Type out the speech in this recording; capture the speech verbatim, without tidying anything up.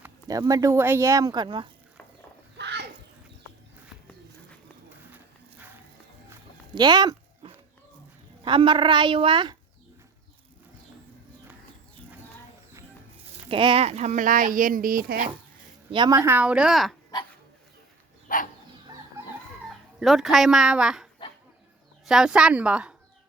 เดี๋ยวมาดูไอ้แย้มก่อนวะ แย้ม ทำอะไรวะ แกทำอะไรเย็นดีแท้ อย่ามาเห่าเด้อ รถใครมาวะ สาวสั้นบ่